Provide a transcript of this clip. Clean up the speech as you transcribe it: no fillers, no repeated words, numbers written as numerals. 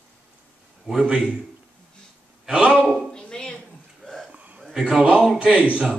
We'll be here. Hello? Amen. Because I want to tell you something.